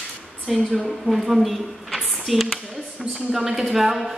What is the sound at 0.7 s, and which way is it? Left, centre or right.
A woman's voice, centre.